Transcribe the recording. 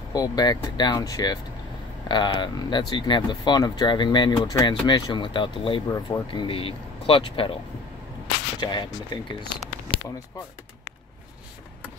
Pull back to downshift. That's so you can have the fun of driving manual transmission without the labor of working the clutch pedal, which I happen to think is the funnest part.